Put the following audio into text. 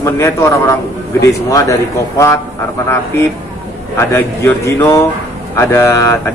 Temennya itu orang-orang gede semua, dari Kofat, Arfan Afif, ada Giorgino, ada